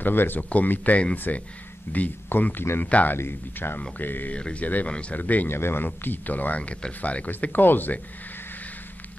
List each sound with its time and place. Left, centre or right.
0.0 s speech: left
0.4 s speech: left
2.2 s speech: left
4.3 s speech: left
5.1 s speech: left
5.5 s speech: left
6.0 s speech: left
7.2 s speech: left